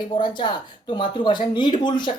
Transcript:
पोरांच्या, तो मातृभाषा नीट बोलू शकत.